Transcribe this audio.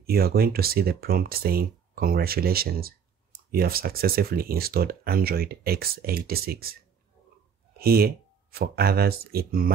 You are going to see the prompt saying, congratulations, you have successfully installed Android x86. Here, for others, it